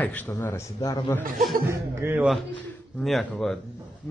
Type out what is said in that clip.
Vaikšto meras į darbą. Gaila. Nieko, va.